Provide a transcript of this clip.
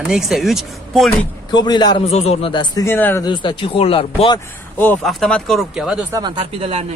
Nexia 3 polik ko'priklarimiz o'z o'rnida, сиденье larda, do'stlar, чехол lar bor. Of, avtomat коробка va, do'stlar, mana torpedalarni.